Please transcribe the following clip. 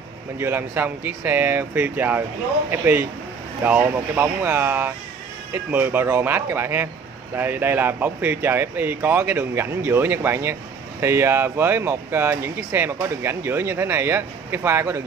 Mình vừa làm xong chiếc xe Future FI độ một cái bóng X10 Pro Max các bạn ha. Đây là bóng Future FI có cái đường rãnh giữa nha các bạn nha. Thì với những chiếc xe mà có đường rãnh giữa như thế này á, cái pha có đường.